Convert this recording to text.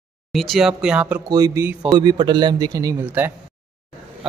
नीचे आपको यहाँ पर कोई भी पडल लैम्प देखने नहीं मिलता है।